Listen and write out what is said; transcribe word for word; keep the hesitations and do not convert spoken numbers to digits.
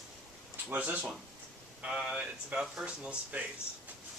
What is this one? Uh, it's about personal space.